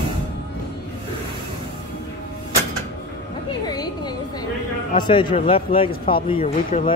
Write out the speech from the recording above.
I can't hear anything that you're saying. I said your left leg is probably your weaker leg.